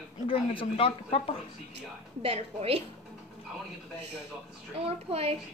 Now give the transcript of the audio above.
I'm drinking some Dr. Pepper. Better for you. I want to get the bad guys off the street. I want to play.